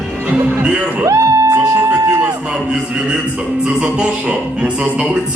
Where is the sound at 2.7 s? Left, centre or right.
Centre.